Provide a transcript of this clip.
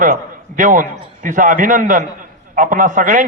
देऊन तिचं अभिनंदन आपणा सगळ्यांच्या.